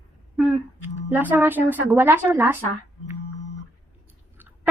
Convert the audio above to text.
Lasa nga siyang sago. Wala siyang lasa.